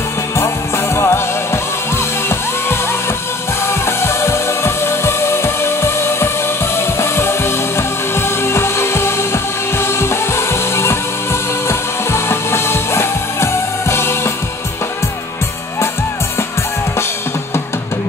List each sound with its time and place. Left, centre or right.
0.9 s music: left
3.6 s music: left
12.1 s music: left